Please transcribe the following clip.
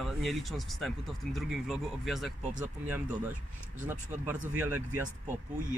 Nie licząc wstępu, to w tym drugim vlogu o gwiazdach pop zapomniałem dodać, że na przykład bardzo wiele gwiazd popu.